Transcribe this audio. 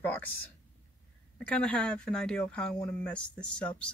Box. I kind of have an idea of how I want to mess this up.